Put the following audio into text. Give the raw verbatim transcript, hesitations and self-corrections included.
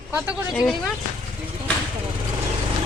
কত করে চিংড়ি মাছ?